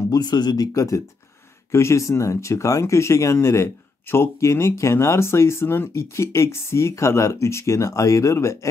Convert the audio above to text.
Bu sözü dikkat et. Köşesinden çıkan köşegenlere çokgeni kenar sayısının 2 eksiği kadar üçgene ayırır ve